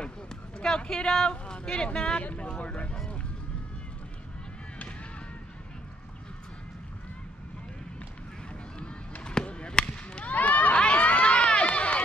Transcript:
Let's go, kiddo. Get it, Mac. Nice.